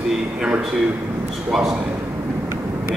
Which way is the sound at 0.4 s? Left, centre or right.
Centre.